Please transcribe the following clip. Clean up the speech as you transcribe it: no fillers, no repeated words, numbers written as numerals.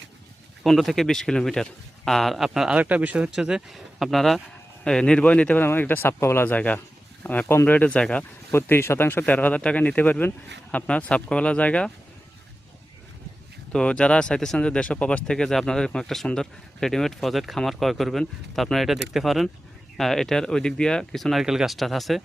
15 থেকে 20 কিলোমিটার। আর আপনার আরেকটা বিষয় হচ্ছে যে আপনারা নির্ভয় নিতে পারেন, একটা সাপকাওয়ালা জায়গা, কম রেটের জায়গা, প্রতি শতাংশ 13,000 টাকা নিতে পারবেন আপনার সাপকাওয়ালা জায়গা। তো যারা চাইতেছেন যে দেশ ও প্রবাস থেকে যে আপনারা এরকম একটা সুন্দর রেডিমেড প্রজেক্ট খামার ক্রয় করবেন, তো আপনারা এটা দেখতে পারেন। এটার ওই দিক দিয়ে কিছু নারকেল গাছ টাছ আছে।